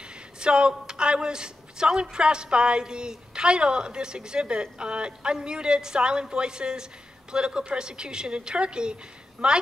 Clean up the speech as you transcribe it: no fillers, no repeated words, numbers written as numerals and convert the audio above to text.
So I was so impressed by the title of this exhibit, Unmuted, Silent Voices, Political Persecution in Turkey. My